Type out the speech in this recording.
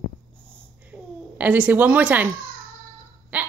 As I say one more time.